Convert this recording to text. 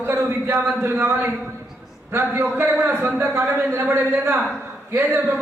ఒక్కరు విద్యావంతులు కావాలి. ప్రతి ఒక్కరు కూడా సొంత కాళ్ళ మీద నిలబడే విధంగా కేంద్ర ప్రభుత్వం.